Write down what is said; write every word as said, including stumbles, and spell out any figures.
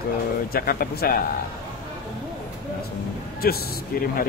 Ke Jakarta Pusat. Langsung cus kirim hari.